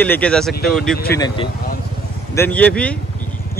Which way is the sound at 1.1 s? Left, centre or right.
Centre.